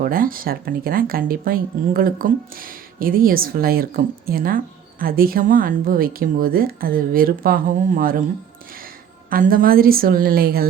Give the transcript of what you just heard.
கூட ஷேர் பண்ணிக்கிறேன். கண்டிப்பாக உங்களுக்கும் இது யூஸ்ஃபுல்லாக இருக்கும். ஏன்னா அதிகமாக அன்பு வைக்கும்போது அது வெறுப்பாகவும் மாறும். அந்த மாதிரி சூழ்நிலைகள்.